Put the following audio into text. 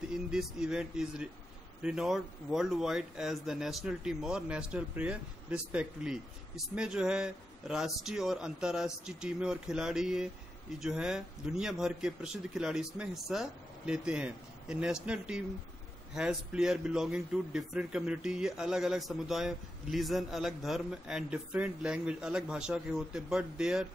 In this event is renowned worldwide as the national team और national player respectively. इसमें जो है राष्ट्रीय और अंतर्राष्ट्रीय टीमें और खिलाड़ी जो है दुनिया भर के प्रसिद्ध खिलाड़ी इसमें हिस्सा लेते हैं। ये national team has player belonging to different community, ये अलग अलग समुदाय, रिलीजन, अलग धर्म and different language, अलग भाषा के होते, but their.